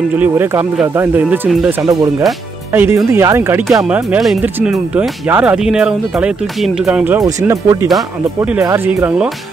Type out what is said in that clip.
சொல்லி ஒரே காரணத்துக்காக தான் இந்த எந்திரிச்சு நின்று சண்டை போடுங்க. இது வந்து யாரையும் கடிக்காமல் மேலே எந்திரிச்சு நின்றுட்டு யார் அதிக நேரம் வந்து தலையை தூக்கி நின்றுருக்காங்கன்ற ஒரு சின்ன போட்டி தான். அந்த போட்டியில் யார் ஜெயிக்கிறாங்களோ